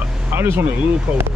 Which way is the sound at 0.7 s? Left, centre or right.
Right.